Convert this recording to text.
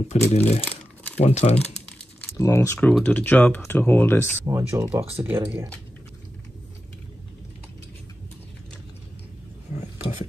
Put it in there one time. The long screw will do the job to hold this module box together here. All right, perfect.